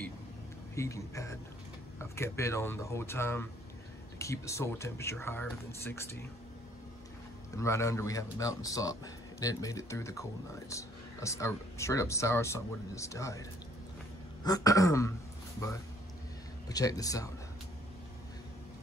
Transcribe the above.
Heating pad. I've kept it on the whole time to keep the soil temperature higher than 60. And right under we have a mountain sop, and it made it through the cold nights. A straight up soursop would have just died. But check this out.